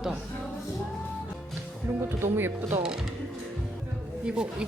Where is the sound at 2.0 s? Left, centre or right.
Right.